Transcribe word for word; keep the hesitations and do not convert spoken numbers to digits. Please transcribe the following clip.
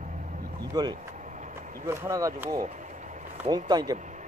이, 이걸 이걸 하나 가지고 몽땅 이렇게.